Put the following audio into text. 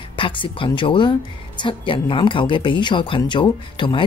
拍攝群組啦、七人欖球嘅比賽群組同埋。